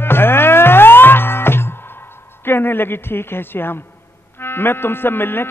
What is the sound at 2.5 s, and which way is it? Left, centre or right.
A woman's voice, left.